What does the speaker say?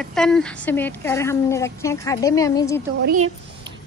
बर्तन समेट कर हमने रखे हैं खाडे में, अम्मी जी धो रही हैं।